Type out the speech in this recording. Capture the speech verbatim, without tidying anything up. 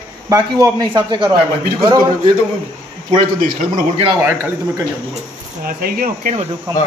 बाकी वो अपने हिसाब से करवा. બીજું કશું એ તો પૂરાઈ તો દઈશ, ખાલી મને હોલ કે ના વાયર ખાલી તમે કરી આપજો બસ. હા, થઈ ગયું, ઓકે ને બધું?